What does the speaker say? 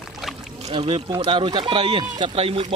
វាពងដើររួចចាប់ត្រីចាប់ត្រីមួយ។